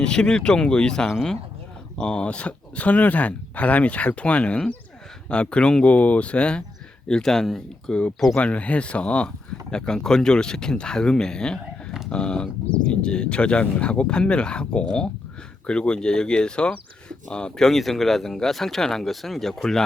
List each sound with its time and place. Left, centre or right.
0.0 s speech: left
5.9 s speech: left
7.1 s speech: centre
8.4 s speech: left
17.7 s speech: centre